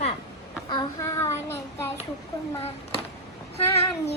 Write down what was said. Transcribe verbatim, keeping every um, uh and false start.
แบบเอาห้าไว้ในใจชุบขึ้นมา ห้านิ้ว